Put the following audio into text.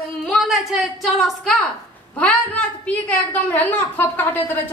मलै छै चरस के, भरि राति पी के एकदम हेना फप काटैत रहै छै।